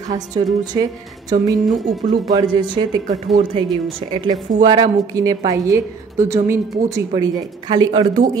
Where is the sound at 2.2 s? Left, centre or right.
Centre.